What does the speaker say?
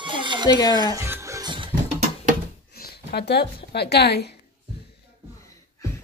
There you go, right. Right up. Right, go.